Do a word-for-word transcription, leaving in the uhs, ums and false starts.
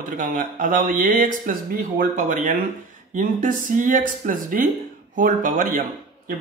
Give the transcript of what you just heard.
கொடுத்துருக்காங்க. அதாவது ax plus b whole power n into cx plus d whole power m.